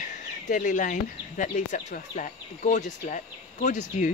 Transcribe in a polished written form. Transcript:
Deadly Lane that leads up to our flat. A gorgeous flat, gorgeous view.